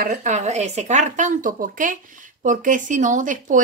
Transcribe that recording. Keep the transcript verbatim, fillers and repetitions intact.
a, a secar tanto. ¿Por qué? Porque si no, después